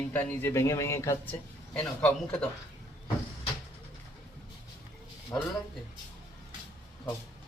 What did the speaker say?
ডিমটা নিজে ভেঙে ভেঙে খাচ্ছে। এই নাও, খাও, মুখে দাও। ভালো লাগছে, খাও।